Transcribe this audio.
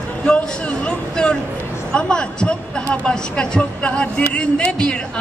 Yolsuzluktur ama çok daha başka, çok daha derinde bir